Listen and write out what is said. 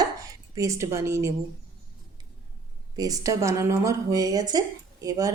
Paste বানিয়ে নেব। পেস্টটা বানানো আমার হয়ে গেছে। এবার।